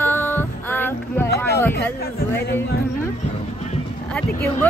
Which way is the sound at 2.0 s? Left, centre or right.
Left.